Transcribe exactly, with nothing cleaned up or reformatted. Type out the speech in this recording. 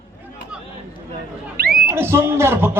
आणि सुंदर.